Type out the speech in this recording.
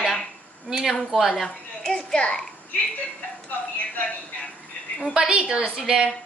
Nina es un koala. ¿Qué está? ¿Qué te estás comiendo, Nina? Un palito, decile.